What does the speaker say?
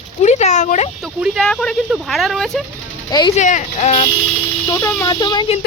20 টাকা করে। তো 20 টাকা করে কিন্তু ভাড়া রয়েছে। এই যে টোটোর মাধ্যমে কিন্তু।